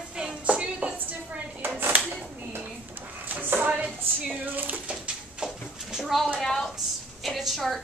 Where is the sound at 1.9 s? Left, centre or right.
Right.